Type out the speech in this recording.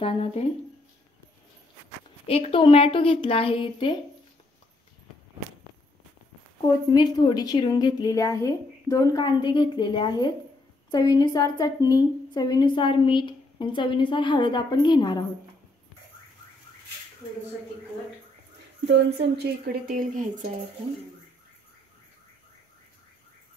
ते एक टोमॅटो घेतला आहे इथे, कोथिंबीर थोडी चिरून घेतलेली आहे, 2 कांदे घेतलेले आहेत, चवीनुसार चटणी, चवीनुसार मीठ आणि चवीनुसार हळद आपण घेणार आहोत. थोडंसं तिखट, 2 चमचे इकडे तेल घ्यायचं आहे आपण.